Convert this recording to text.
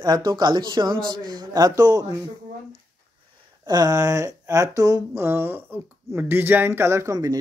এত কালেকশনস, এত design, colour combination.